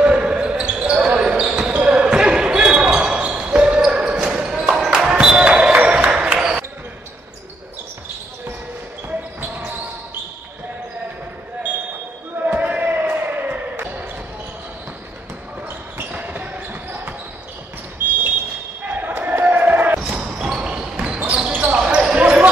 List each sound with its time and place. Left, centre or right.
0.0 s basketball bounce: centre
12.4 s a sound: right
13.1 s basketball bounce: right
16.0 s basketball bounce: right
18.0 s smoke detector: right
18.9 s basketball bounce: right
20.1 s basketball bounce: centre